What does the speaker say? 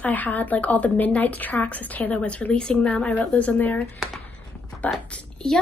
I had like all the Midnights tracks as Taylor was releasing them. I wrote those in there. But yeah.